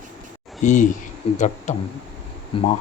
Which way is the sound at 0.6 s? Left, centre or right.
Left.